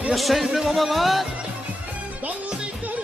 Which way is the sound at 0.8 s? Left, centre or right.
Centre.